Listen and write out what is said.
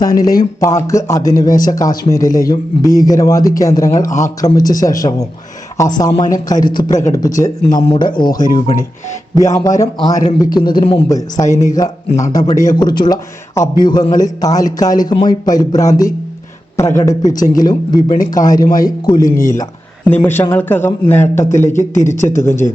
പാകിസ്ഥാനിലെയും പാക് അധിനിവേശ കാശ്മീരിലെയും ഭീകരവാദി കേന്ദ്രങ്ങൾ ആക്രമിച്ച ശേഷവും അസാമാന്യ കരുത്ത് പ്രകടിപ്പിച്ച് നമ്മുടെ ഓഹരി വിപണി. വ്യാപാരം ആരംഭിക്കുന്നതിന് മുമ്പ് സൈനിക നടപടിയെക്കുറിച്ചുള്ള അഭ്യൂഹങ്ങളിൽ താൽക്കാലികമായി പരിഭ്രാന്തി പ്രകടിപ്പിച്ചെങ്കിലും വിപണി കാര്യമായി കുലുങ്ങിയില്ല. നിമിഷങ്ങൾക്കകം നേട്ടത്തിലേക്ക് തിരിച്ചെത്തുകയും ചെയ്തു.